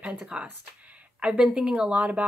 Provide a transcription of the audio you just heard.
Pentecost. I've been thinking a lot about